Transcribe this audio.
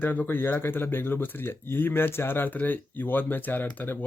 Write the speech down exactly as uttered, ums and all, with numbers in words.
ಹೇಳ್ಬೇಕು, ಹೇಳಕ್ಕಾಯ್ತಲ್ಲ. ಬೆಂಗಳೂರು ಬುಲ್ಸ್ ಈ ಮ್ಯಾಚ್ ಯಾರು ಆಡ್ತಾರೆ, ಈ ಹೋದ ಮ್ಯಾಚ್ ಯಾರು ಆಡ್ತಾರೆ.